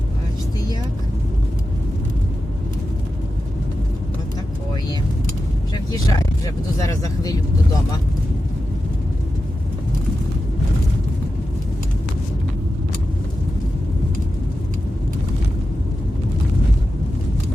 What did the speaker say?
Бачите як? Отакої. Вже в'їжджаю, вже буду зараз за хвилю додому.